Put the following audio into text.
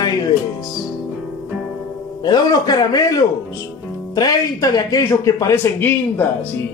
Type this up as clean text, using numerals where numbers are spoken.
Naides. Me da unos caramelos, 30 de aquellos que parecen guindas y